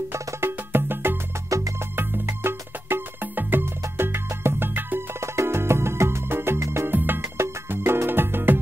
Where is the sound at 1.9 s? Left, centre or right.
Right.